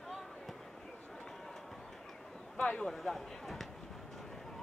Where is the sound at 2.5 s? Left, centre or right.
Left.